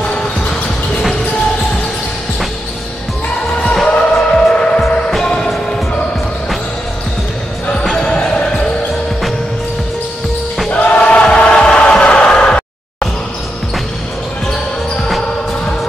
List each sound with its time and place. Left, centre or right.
3.7 s music: centre
7.9 s basketball bounce: centre
10.7 s choir: left